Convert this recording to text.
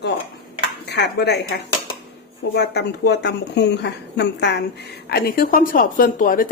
ก็ ขาดบ่ได้ค่ะ เพราะว่าตำทั่วตำบักฮุงค่ะน้ำตาล อันนี้คือความชอบส่วนตัวด้วย.